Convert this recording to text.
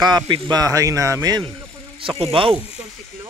Kapitbahay namin sa Cubao.